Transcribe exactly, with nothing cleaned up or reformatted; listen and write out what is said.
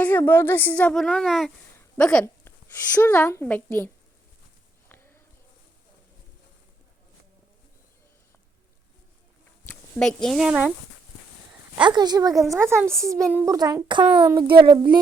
Arkadaşlar bu arada siz abone olun. Bakın şuradan bekleyin. Bekleyin hemen. Arkadaşlar bakın zaten siz benim buradan kanalımı görebilirsiniz.